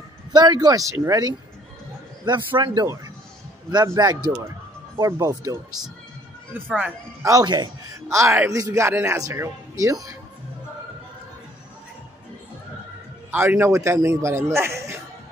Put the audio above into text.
Third question, ready? The front door, the back door, or both doors? The front. Okay. All right, at least we got an answer. You? I already know what that means by that look.